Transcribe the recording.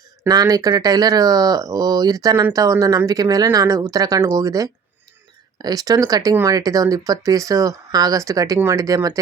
ನಾನು ಈ ಕಡೆ ಟೈಲರ್ ಇರ್ತಾನಂತ ಒಂದು ನಂಬಿಕೆ ಮೇಲೆ ನಾನು ಉತ್ತರಾಖಂಡ್ಗೆ ಹೋಗಿದ್ದೆ. ಎಷ್ಟೊಂದು ಕಟಿಂಗ್ ಮಾಡಿಟ್ಟಿದ್ದೆ, ಒಂದು 20 ಪೀಸು ಆಗಷ್ಟು ಕಟಿಂಗ್ ಮಾಡಿದ್ದೆ. ಮತ್ತು.